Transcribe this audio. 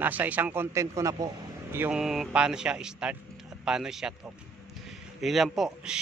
Nasa isang content ko na po yung paano siya start at paano shut off. Yun lang po.